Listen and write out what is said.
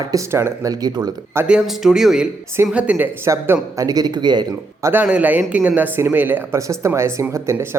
ആർട്ടിസ്റ്റാണ് നൽകിയിട്ടുള്ളത്. അദ്ദേഹം സ്റ്റുഡിയോയിൽ സിംഹത്തിന്റെ ശബ്ദം അനുകരിക്കുകയായിരുന്നു. അതാണ് ലയൺ കിങ് എന്ന സിനിമയിലെ പ്രശസ്തമായ സിംഹത്തിന്റെ ശബ്ദം.